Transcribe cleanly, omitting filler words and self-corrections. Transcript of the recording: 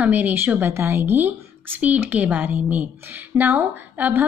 हमें रेशो बताएगी स्पीड के बारे में। नाउ अब हम